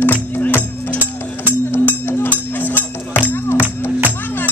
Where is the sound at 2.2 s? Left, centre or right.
Left.